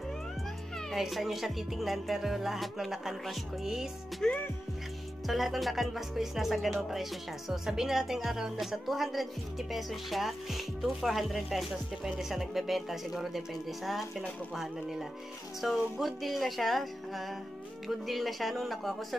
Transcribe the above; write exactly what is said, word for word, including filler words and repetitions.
Ay, saan nyo siya titignan, pero lahat ng na-canvas ko is So, lahat ng na-canvas ko is nasa ganong presyo siya. So, sabihin na natin around nasa two hundred fifty pesos siya to four hundred pesos. Depende sa nagbebenta. Siguro depende sa pinagkukuhanan nila. So, good deal na siya. Uh, good deal na siya nung nakuha ko. So,